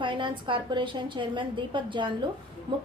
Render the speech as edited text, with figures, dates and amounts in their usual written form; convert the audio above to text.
Finance corporation chairman Deepak జాన్లు.